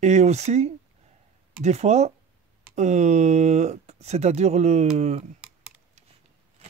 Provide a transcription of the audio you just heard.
Et aussi, des fois, c'est-à-dire le.